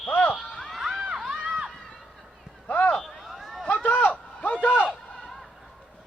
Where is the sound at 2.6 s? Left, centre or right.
Left.